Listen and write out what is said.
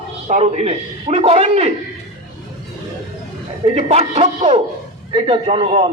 তার অধীনে, উনি করেননি। এই যে পার্থক্য, এটা জনগণ।